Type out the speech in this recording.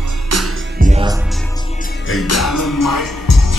Yeah. Hey, dynamite.